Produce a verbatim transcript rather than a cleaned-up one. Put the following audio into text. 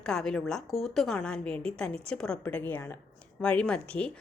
കാവിലുള്ള കൂത്തു കാണാൻ വേണ്ടി തനിച്ച് പുറപ്പെടുകയാണ്. വഴിമധ്യേ.